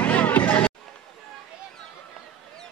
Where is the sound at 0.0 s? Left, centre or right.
Left.